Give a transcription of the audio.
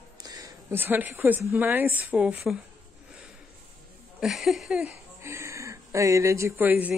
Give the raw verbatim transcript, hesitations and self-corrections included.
Mas olha que coisa mais fofa. Aí ele é de coisinha.